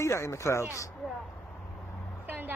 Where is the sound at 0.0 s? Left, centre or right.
Left.